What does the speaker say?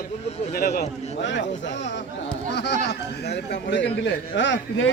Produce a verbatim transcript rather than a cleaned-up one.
കണ്ടില്ലേ? ആ.